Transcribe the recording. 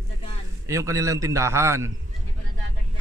Yung kanilang tindahan. Hindi pa nadadagdag.